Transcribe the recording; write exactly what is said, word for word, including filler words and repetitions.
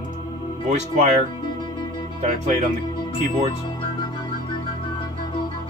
Voice choir that I played on the keyboards.